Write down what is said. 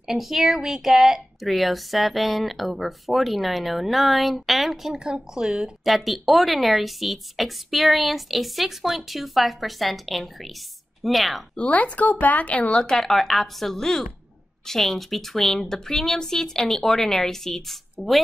And here we get 307 over 4909 and can conclude that the ordinary seats experienced a 6.25% increase. Now, let's go back and look at our absolute change between the premium seats and the ordinary seats with